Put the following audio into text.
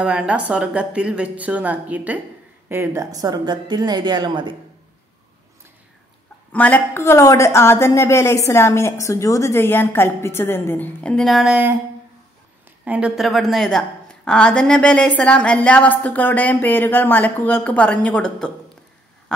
വേണ്ട, സ്വർഗത്തിൽ വെച്ചു എന്നാക്കിയിട്ട് എഴുതുക. സ്വർഗത്തിൽ എഴുതിയാലും മതി. മലക്കുകളോട് ആദം നബി അലൈഹി സ്വലാമിനെ സുജൂദ് ചെയ്യാൻ കൽപ്പിച്ചത് എന്തിന്? എന്തിനാണ്? അതിന്റെ ഉത്തരവിടുന്ന എഴുതാം. ആദം നബി അലൈഹി സ്വലാം എല്ലാ വസ്തുക്കളുടെയും പേരുകൾ മലക്കുകൾക്ക് പറഞ്ഞു കൊടുത്തു.